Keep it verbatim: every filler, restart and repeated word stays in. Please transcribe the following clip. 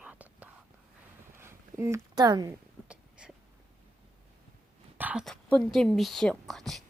해야 된다. 일단 다섯 번째 미션까지.